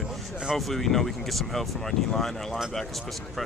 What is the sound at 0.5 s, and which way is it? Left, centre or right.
Speech, centre.